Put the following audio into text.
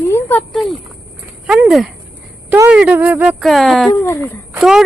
ಅಂದ್ ತೋಡು ಬೆಕ್ಕ ತೋಡು.